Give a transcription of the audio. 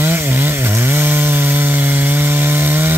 (no speech)